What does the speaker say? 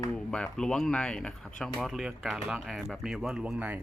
แบบล้วงในนะครับ ช่างบอสเรียกการล้างแอร์แบบนี้ว่าล้วงใน